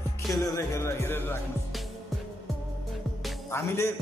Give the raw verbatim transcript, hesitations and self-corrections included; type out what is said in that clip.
खेलेर हेरेर हेरेर राख्नु। हामीले।